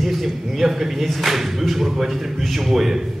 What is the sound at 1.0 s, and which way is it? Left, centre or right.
A man's voice, centre.